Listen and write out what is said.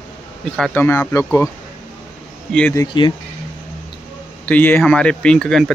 दिखाता हूँ मैं आप लोग को, ये देखिए। तो ये हमारे पिंक गणपति।